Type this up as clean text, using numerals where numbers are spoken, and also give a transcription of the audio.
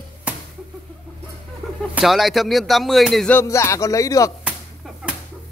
Trở lại thập niên 80 này rơm dạ còn lấy được.